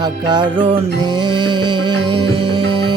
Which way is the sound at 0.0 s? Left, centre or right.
Centre.